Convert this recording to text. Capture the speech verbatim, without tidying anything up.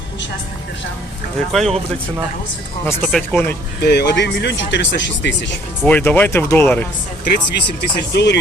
Учасник державних А яка його буде ціна? На сто п'ять коней? один мільйон чотириста шість тисяч. Ой, давайте в долари. тридцять вісім тисяч доларів.